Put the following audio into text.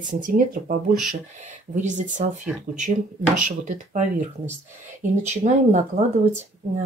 Сантиметра побольше вырезать салфетку, чем наша вот эта поверхность. И начинаем накладывать.